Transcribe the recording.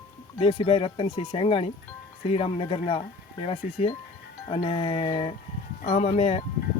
દેવસીભાઈ રતનસિંહ સેંગાણી, શ્રીરામનગરના રહેવાસી છીએ અને આમ અમે.